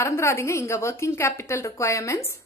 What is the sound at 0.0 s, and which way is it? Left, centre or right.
A woman's voice, left.